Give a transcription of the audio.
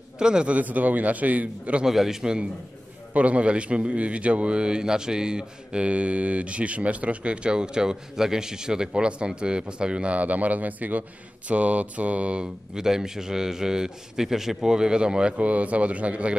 Trener zadecydował inaczej, rozmawialiśmy, porozmawialiśmy, widział inaczej dzisiejszy mecz troszkę, chciał zagęścić środek pola, stąd postawił na Adama Radwańskiego, co wydaje mi się, że w tej pierwszej połowie, wiadomo, jako cała drużyna